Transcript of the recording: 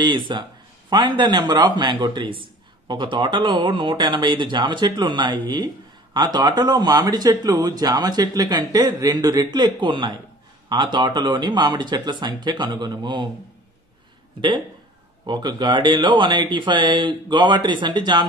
Trees. Find the number of mango trees. ఒక తోటలో 185 జామ చెట్లు ఉన్నాయి. ఆ తోటలో మామిడి చెట్లు జామ చెట్ల కంటే 2 రెట్లు ఎక్కువ ఉన్నాయి. ఆ తోటలోని మామిడి చెట్ల సంఖ్య కనుగొనుము. అంటే ఒక గార్డెన్లో 185 గోవా ట్రీస్ అంటే జామ.